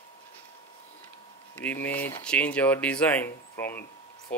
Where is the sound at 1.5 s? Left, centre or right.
Centre.